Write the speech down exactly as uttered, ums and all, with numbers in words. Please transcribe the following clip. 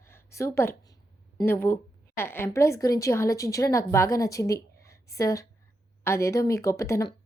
Super, నువ్వు employees గురించి ఆలోచించడం నాకు బాగా నచ్చింది సార్. అదేదో మీ గొప్పతనం.